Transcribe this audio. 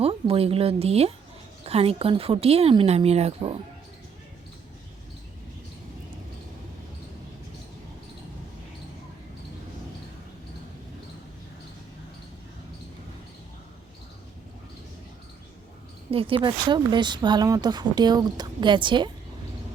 বড়িগুলো দিয়ে খানিকক্ষণ ফুটিয়ে আমি নামিয়ে রাখবো। দেখতে পাচ্ছ বেশ ভালো মতো ফুটেও গেছে।